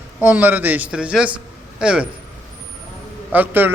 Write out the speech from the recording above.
Onları değiştireceğiz. Evet. Aktörler.